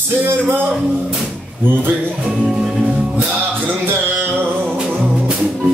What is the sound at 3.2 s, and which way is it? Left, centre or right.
Music, right.